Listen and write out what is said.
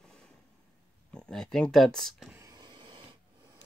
I think that's.